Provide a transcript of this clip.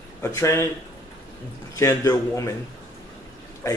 A transgender woman, a